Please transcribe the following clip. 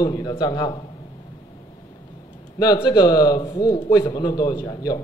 你的账号。那这个服务为什么那么多人喜欢用？